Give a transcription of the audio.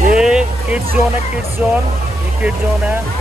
ये kids zone है, kids zone, ये किड्स जोन है।